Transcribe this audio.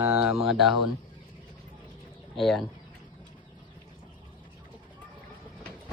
Mga dahon. Ayan.